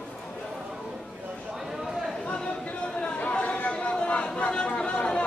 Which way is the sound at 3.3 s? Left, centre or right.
Left.